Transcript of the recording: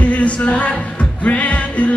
Is like a grand.